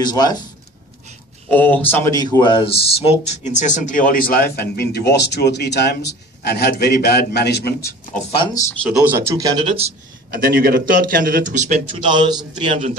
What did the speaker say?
His wife, or somebody who has smoked incessantly all his life and been divorced 2 or 3 times and had very bad management of funds. So those are two candidates. And then you get a third candidate who spent 2,300.